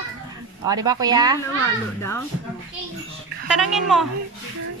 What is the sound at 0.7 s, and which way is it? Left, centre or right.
Speech, centre.